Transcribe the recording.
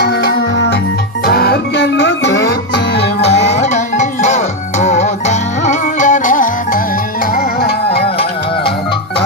కోర్కెలు తీర్చేవాడయ్యా కోదండరామయ్య.